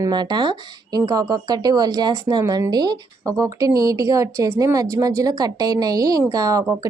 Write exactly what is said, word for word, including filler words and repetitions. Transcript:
అనమాట. ఇంకా ఒక్కొక్కటి వలిచేస్తున్నామండి. ఒక్కొక్కటి నీట్గా వచ్చేసినాయి, మధ్య మధ్యలో కట్ అయినాయి. ఇంకా ఒక్కొక్కటి.